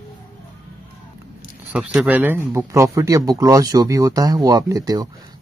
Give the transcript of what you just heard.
सबसे पहले book profit या बुक लॉस जो भी होता है वो आप लेते हो।